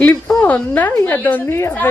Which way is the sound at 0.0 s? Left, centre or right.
Left.